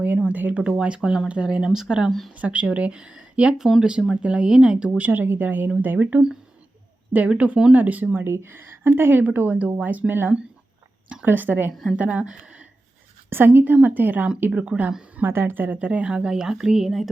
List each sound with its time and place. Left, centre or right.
0.2 s speech: right; by 2.0 s centre
2.0 s speech: centre
2.3 s speech: right
8.2 s a woman's voice: right
11.7 s speech: centre
11.9 s speech: right
13.3 s a woman's voice: right
15.3 s speech: right; by 17.1 s centre